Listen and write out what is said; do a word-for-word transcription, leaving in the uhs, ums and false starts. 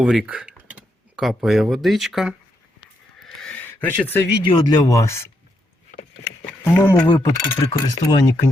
Коврик, капає водичка. Значить, це відео для вас. В моєму випадку при користуванні.